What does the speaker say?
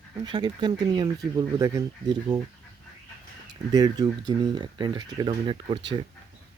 শাকিব খানকে নিয়ে আমি কি বলবো, দেখেন দীর্ঘ দেড় যুগ যিনি একটা ইন্ডাস্ট্রিকে ডমিনেট করছে।